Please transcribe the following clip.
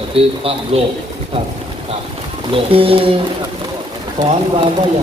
ก็คือความโลภ ครับ ครับ โลภ คือสอนว่าบ่อยาก